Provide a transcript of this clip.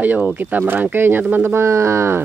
Ayo kita merangkainya teman-teman.